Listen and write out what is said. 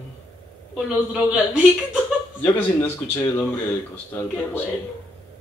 O los drogadictos. Yo casi no escuché El Hombre del Costal, pero Qué bueno. sí.